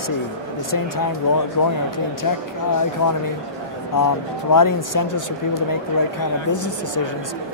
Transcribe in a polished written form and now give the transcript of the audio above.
At the same time, growing our clean tech economy, providing incentives for people to make the right kind of business decisions.